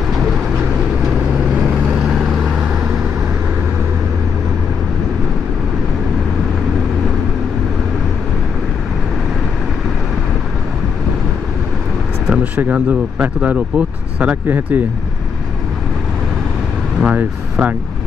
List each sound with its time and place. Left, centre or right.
2.0 s vehicle: centre
12.3 s speech: centre
17.0 s speech: centre